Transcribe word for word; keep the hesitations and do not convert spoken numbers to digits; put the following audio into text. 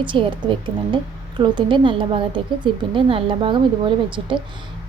ചേർത്ത് വെക്കുന്നുണ്ട്. ക്ലോത്തിന്റെ നല്ല ഭാഗത്തേക്ക് സിബിന്റെ നല്ല ഭാഗം ഇതുപോലെ വെച്ചിട്ട്.